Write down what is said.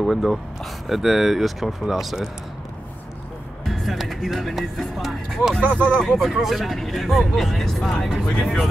Window, and then it was coming from the outside. 7-Eleven is the spot. Oh, stop, stop, stop. Oh, my God. Oh. We can feel.